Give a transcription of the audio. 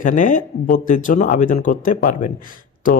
এখানে বদলির জন্য আবেদন করতে পারবেন। তো।